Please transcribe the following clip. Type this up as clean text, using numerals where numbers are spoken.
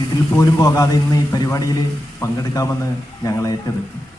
വീട്ടിൽ പോലും പോകാതെ ഇന്ന് ഈ പരിപാടിയിൽ പങ്കെടുക്കാമെന്ന് ഞങ്ങളേറ്റത്.